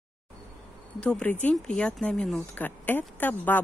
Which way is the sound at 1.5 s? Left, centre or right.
Centre.